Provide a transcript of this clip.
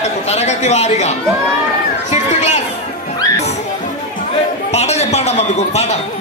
తరగతి వారీగా 6th class పాట చెప్పండి అమ్మా, మీకు ఒక పాట.